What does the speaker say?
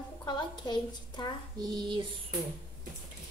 Com cola quente, tá? Isso.